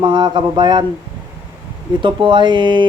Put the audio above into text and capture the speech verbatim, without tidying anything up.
Mga kababayan. Ito po ay